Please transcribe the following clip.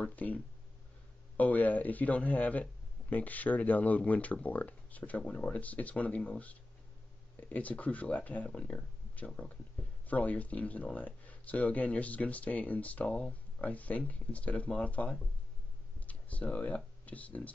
Theme. Oh yeah, if you don't have it, make sure to download Winterboard. Search up Winterboard. It's one of the most, it's a crucial app to have when you're jailbroken for all your themes and all that. So again, yours is going to stay install, I think, instead of modify. So yeah, just install.